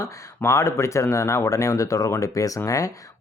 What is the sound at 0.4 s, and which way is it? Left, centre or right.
Speech, left.